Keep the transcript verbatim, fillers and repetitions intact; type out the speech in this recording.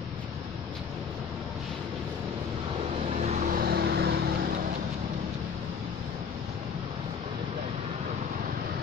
(no speech)